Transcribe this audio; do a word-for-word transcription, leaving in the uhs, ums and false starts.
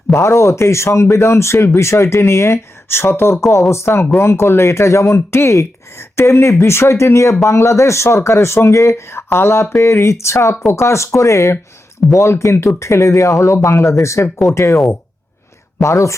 ভারত এই সংবেদনশীল বিষয়টি নিয়ে সতর্ক অবস্থান গ্রহণ করলে এটা যেমন ঠিক, তেমনি বিষয়টি নিয়ে বাংলাদেশ সরকারের সঙ্গে আলাপের ইচ্ছা প্রকাশ করে বল কিন্তু ঠেলে দেওয়া হলো বাংলাদেশের কোর্টেও। ভারত।